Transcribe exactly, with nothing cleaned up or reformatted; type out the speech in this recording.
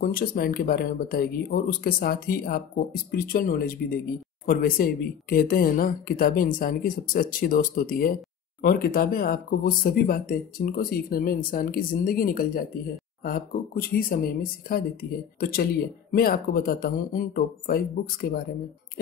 Conscious mind के बारे में बताएगी और उसके साथ ही आपको स्पिरिचुअल नॉलेज भी देगी। और वैसे भी कहते हैं ना, किताबें इंसान की सबसे अच्छी दोस्त होती है और किताबें आपको वो सभी बातें जिनको सीखने में इंसान की ज़िंदगी निकल जाती है आपको कुछ ही समय में सिखा देती है। तो चलिए मैं आपको बताता हूँ उन top five books के बारे में।